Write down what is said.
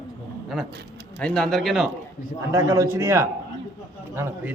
నాన్న అయిందా అందరికీను? అన్ని రకాలు వచ్చినాయా నాన్న?